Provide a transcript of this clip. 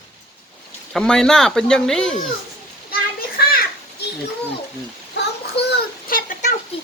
ทำไมหน้าเป็นอย่างนี้ ดาบพิฆาตกิยู ผมคือเทพเจ้ากิ